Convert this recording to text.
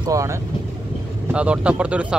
ആണ്. തൊട്ടപ്പുറത്തൊരു.